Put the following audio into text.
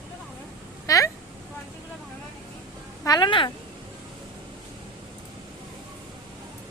হ্যাঁ, ভালো না।